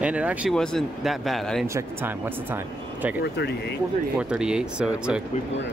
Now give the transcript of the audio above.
And it actually wasn't that bad. I didn't check the time. What's the time? Check it. 4:38. 4:38. 4:38. So it took.